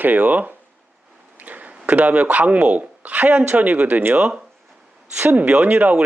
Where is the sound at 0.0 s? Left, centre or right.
Right.